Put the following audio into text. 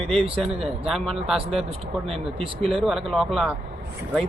ఇదే విషయాన్ని జామి మండల తహసీల్దార్ దృష్టికి కూడా నేను తీసుకువెళ్ళారు. అలాగే లోకల్ రైతు.